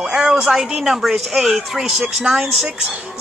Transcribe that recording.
Arrow's ID number is A3696.